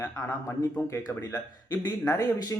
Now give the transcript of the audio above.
ஆனா மன்னிப்பும் கேட்க விடல. இப்படி நிறைய விஷயங்கள்.